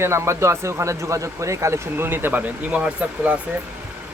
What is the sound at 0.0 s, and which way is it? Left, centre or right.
Speech, right.